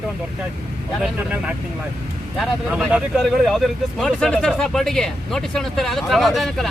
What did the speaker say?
ಒಂದು ವರ್ಷ ಆಯ್ತು, ಒಂದು ವರ್ಷದ ಮೇಲೆ 4 ತಿಂಗಳಾಯ್ತು. ಯಾರಾದ್ರೂ ನಮ್ಮ ಅಧಿಕಾರಿಗಳು ಯಾವುದೇ ರೀತಿ ನೋಟಿಸ್ ಅಂಟಿಸ್ತಾರೆ ಸರ್, ಬರ್ಡಿಗೆ ನೋಟಿಸ್ ಅಂಟಿಸ್ತಾರೆ, ಅದಕ್ಕೆ ಕ್ರಮ ತಗೊಳಲ್ಲ.